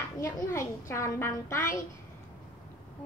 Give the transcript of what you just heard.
Những hình tròn bằng tay.